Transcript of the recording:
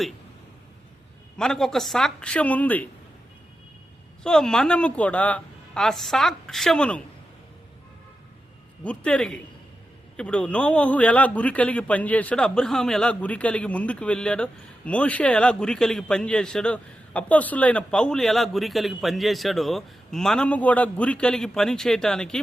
మనకు ఒక సాక్ష్యం ఉంది. సో మనము కూడా ఆ సాక్ష్యమును గుర్తెరిగి, ఇప్పుడు నోవహు ఎలా గురి కలిగి పనిచేశాడో, అబ్రహాం ఎలా గురి కలిగి ముందుకు వెళ్ళాడో, మోషే ఎలా గురి కలిగి పనిచేశాడో, అపోస్తులైన పౌలు ఎలా గురి కలిగి పనిచేశాడో, మనము కూడా గురి కలిగి పని చేయటానికి.